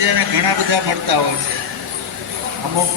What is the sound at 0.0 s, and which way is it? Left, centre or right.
A man's voice, right.